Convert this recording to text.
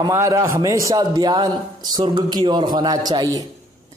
हमारा हमेशा ध्यान स्वर्ग की ओर होना चाहिए।